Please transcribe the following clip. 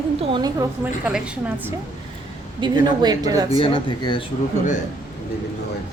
কিন্তু অনেক রকমের কালেকশন আছে, বিভিন্ন ওয়েটের আছে। 2 আনা থেকে শুরু করে বিভিন্ন।